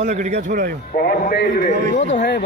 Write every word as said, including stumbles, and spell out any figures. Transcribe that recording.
लकड़ी का छोरा। बहुत तेज रेस। वो तो है।